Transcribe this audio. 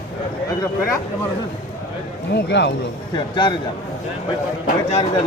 અજરફ કર્યા. હું ક્યાં આવું? 4000, હવે 4000.